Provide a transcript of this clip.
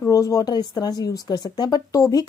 Rose water इस तरह से यूज कर सकते हैं, बट तो भी।